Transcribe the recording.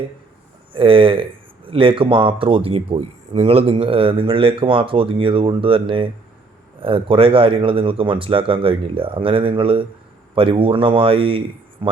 ലേക്ക് മാത്രം ഒതുങ്ങിപ്പോയി. നിങ്ങൾ നിങ്ങളിലേക്ക് മാത്രം ഒതുങ്ങിയത് കൊണ്ട് തന്നെ കുറേ കാര്യങ്ങൾ നിങ്ങൾക്ക് മനസ്സിലാക്കാൻ കഴിഞ്ഞില്ല. അങ്ങനെ നിങ്ങൾ പരിപൂർണമായി.